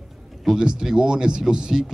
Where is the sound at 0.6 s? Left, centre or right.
Centre.